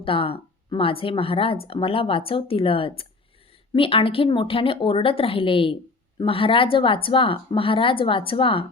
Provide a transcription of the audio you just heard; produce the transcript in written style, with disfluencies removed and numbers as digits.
होता. माझे महाराज मला वाचवतीलच. मी आणखीन मोठ्याने ओरडत राहिले, महाराज वाचवा, महाराज वाचवा.